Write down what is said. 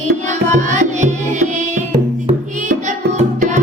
والے نے، سکھی دا بوٹا۔